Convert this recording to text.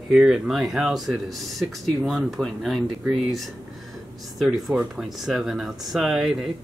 Here at my house it is 61.9 degrees. It's 34.7 outside. It